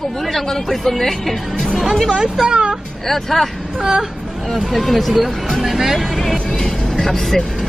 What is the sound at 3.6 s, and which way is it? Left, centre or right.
A man's voice, centre.